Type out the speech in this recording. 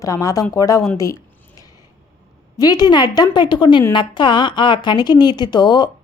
ప్రమాదం కూడా ఉంది. వీటిని అడ్డం పెట్టుకుని నక్క ఆ కనికి నీతితో.